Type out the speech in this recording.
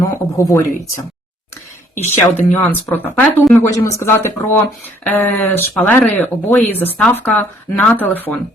Обговорюється. І ще один нюанс про тапету. Ми хочемо сказати про шпалери, обої, заставка на телефон.